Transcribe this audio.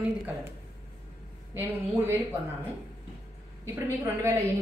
ఇది కలర్ నేను 3000 కొన్నాను. ఇప్పుడు మీకు 2800.